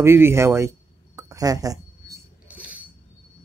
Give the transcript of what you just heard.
अभी भी है भाई, है।